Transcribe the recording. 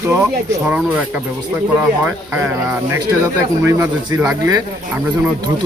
সরানোর একটা ব্যবস্থা করা হয়। নেক্সটে যাতে কোনো ইমার্জেন্সি লাগলে আমরা যেন দ্রুত।